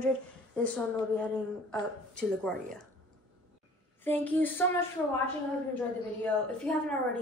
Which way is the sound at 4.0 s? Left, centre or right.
Centre.